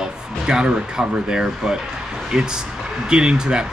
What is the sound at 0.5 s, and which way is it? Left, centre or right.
Speech, centre.